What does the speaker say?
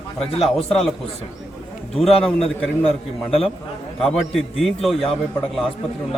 ప్రజల అవసరాల కోసం దూరాన ఉన్నది కరీంనగర్కి మండలం కాబట్టి దీంట్లో 50 పడకల ఆసుపత్రి ఉండాలి.